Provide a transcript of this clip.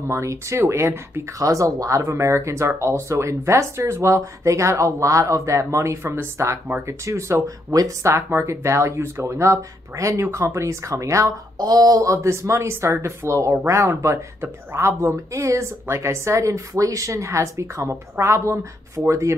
Money too. And because a lot of Americans are also investors, well, they got a lot of that money from the stock market too. So with stock market values going up, brand new companies coming out, all of this money started to flow around. But the problem is, like I said, inflation has become a problem for the